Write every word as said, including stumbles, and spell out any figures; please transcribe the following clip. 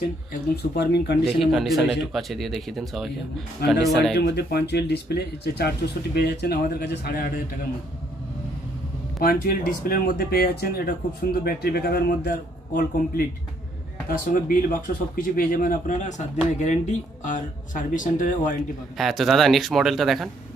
একদম super mint কন্ডিশনের মধ্যে। কন্ডিশন একটু কাছে দিয়ে দেখিয়ে দিন সবাইকে। কন্ডিশন ওয়ারেন্টির মধ্যে পাঞ্চহোল ডিসপ্লে, চার চৌষট্টি পেয়ে যাচ্ছেন আমাদের কাছে সাড়ে আট হাজার টাকার মধ্যে। পাঞ্চহোল ডিসপ্লের মধ্যে পেয়ে যাচ্ছেন। এটা খুব সুন্দর ব্যাটারি ব্যাকআপের মধ্যে আর অল কমপ্লিট। তার সঙ্গে বিল, বাক্স সব কিছু পেয়ে যাবেন আপনারা। সাত দিনের গ্যারেন্টি আর সার্ভিস সেন্টারে ওয়ারেন্টি পাবেন। হ্যাঁ, তো দাদা, নেক্সট মডেলটা দেখান।